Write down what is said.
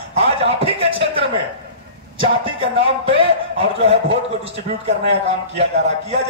आज आप ही के क्षेत्र में जाति के नाम पे और जो है वोट को डिस्ट्रीब्यूट करने का काम किया जा रहा है, किया।